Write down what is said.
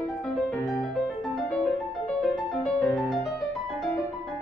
(no speech)